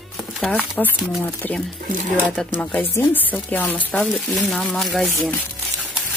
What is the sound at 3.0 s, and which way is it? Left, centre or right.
Speech, left.